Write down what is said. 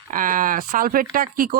সালফেটটা কী?